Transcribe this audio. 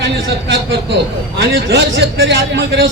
सत्कार करतो. आणि जर शेतकरी आत्मग्रस्त.